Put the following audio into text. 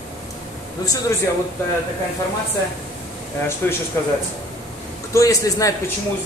Ну все, друзья, вот такая информация. Что еще сказать? Кто, если знает, почему